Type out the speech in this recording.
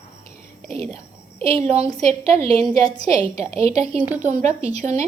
এই দেখো, এই লং সেটটার লেন্থ যাচ্ছে এইটা। এইটা কিন্তু তোমরা পিছনে।